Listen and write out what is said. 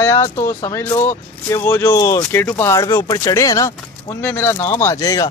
आया तो समझ लो कि वो जो केटू पहाड़ पे ऊपर चढ़े हैं ना, उनमें मेरा नाम आ जाएगा।